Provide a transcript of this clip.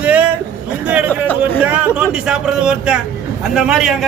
நுங்கு எடுக்கிறது ஒருத்தன், நோண்டி சாப்பிடுறது ஒருத்தன். அந்த மாதிரி எங்க.